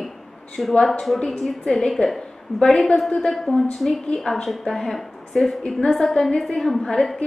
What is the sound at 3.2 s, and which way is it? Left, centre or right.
A woman's voice, centre.